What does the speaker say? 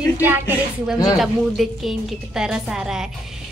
क्या करे, शुभम जी का मुंह देख के इनके पे तरस आ रहा है।